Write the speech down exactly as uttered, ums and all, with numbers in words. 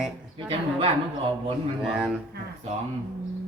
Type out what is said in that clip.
คือจังหมู่บ้านมันก็ออกบนมันบอก แม่น หกสอง